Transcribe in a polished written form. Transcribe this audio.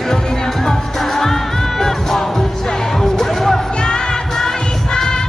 อยากอีสาน